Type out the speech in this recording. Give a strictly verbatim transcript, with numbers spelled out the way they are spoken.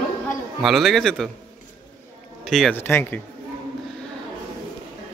ভালো। ভালো লেগেছে তো? ঠিক আছে, thank you.